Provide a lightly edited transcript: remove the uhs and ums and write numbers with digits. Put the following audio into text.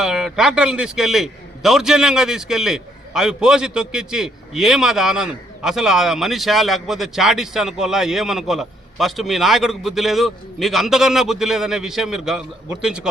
ట్రాక్టర్లను తీసుకెళ్ళి దౌర్జన్యంగా తీసుకెళ్ళి అవి పోసి తొక్కిచ్చి ఏమది ఆనందం? అసలు ఆ మనిషా లేకపోతే చాడిస్ట్ అనుకోవాలా ఏమనుకోవాలా? ఫస్ట్ మీ నాయకుడికి బుద్ధి లేదు, మీకు అంతకన్నా బుద్ధి లేదనే విషయం మీరు గుర్తుంచుకోవాలి.